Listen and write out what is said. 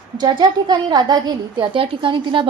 ज्या ज्या ठिकाणी राधा गेली त्या त्या ठिकाणी तिला.